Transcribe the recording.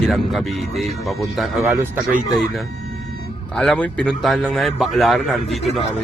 Silang Cavite. Papunta, halos Tagaytay na. Kala mo yung pinuntahan lang namin, Baclaran, nandito na kami.